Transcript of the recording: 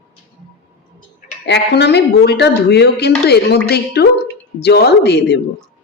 এখন আমি বোলটা ধুয়েও কিন্তু এর মধ্যে একটু জল দিয়ে দেব।